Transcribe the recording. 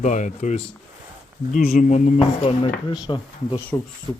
Тобто дуже монументальна криша, дашок.